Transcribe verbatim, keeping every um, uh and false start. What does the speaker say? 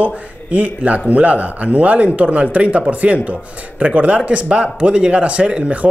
Y la acumulada anual en torno al treinta por ciento. Recordar que va, puede llegar a ser el mejor